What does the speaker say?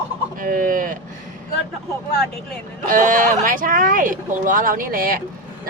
เออ รถหกล้อเด็กเล่นเลย เออ ไม่ใช่หกล้อเรานี่แหละ